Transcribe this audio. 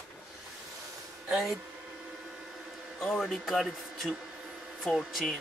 And it already got it to 14.